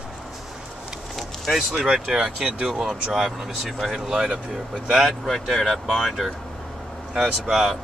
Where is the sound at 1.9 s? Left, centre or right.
Centre.